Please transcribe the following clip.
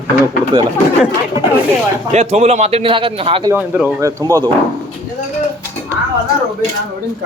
ಕೊಡ್ತದಲ್ಲ. ಏ ತುಂಬಲ ಮಾತಾಡಿ, ನೀನು ಹಾಕಲಿ ಅಂದ್ರು. ಏ ತುಂಬೋದು.